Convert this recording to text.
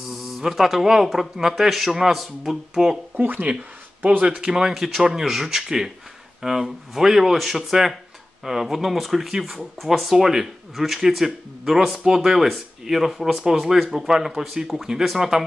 Звертати увагу на те, що в нас по кухні повзають такі маленькі чорні жучки. Виявилось, що це в одному з кульків квасолі жучки ці розплодились і розповзлись буквально по всій кухні. Десь воно там.